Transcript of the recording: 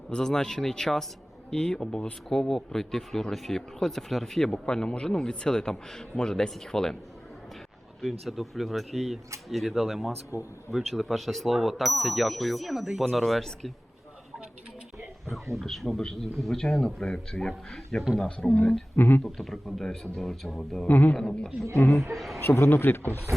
В зазначений час і обов'язково пройти флюорографію. Проходиться флюорографія буквально може, ну, від сили там, може 10 хвилин. Готуємося до флюорографії. Ірі дали маску, вивчили перше слово. Так, це дякую по-норвежськи. Приходиш, робиш звичайну проекцію, як у нас роблять. Тобто прикладаєшся до цього, до екрану пластику. Щоб грудну клітку.